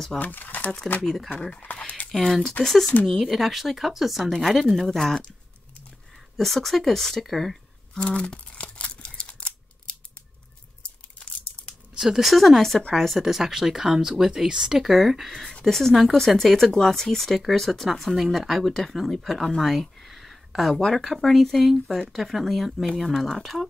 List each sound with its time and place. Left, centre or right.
0.2 s speech: left
1.0 s speech: centre
1.5 s speech: left
1.8 s squish: left
2.1 s speech: centre
6.3 s speech: centre
8.1 s camera: left
12.0 s speech: centre
12.3 s speech: centre